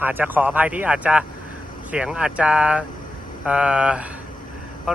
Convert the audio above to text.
อาจจะขออภัยที่อาจจะ เสียงอาจจะ